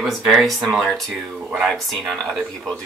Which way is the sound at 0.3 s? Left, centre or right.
Centre.